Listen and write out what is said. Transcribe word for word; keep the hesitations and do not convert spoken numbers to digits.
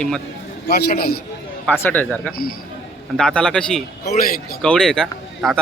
किंमत? पासष्ट हजार. पासष्ट हजार का? आणि दाताला कशी? कवळे एकदम. कवडे आहे का? दाता?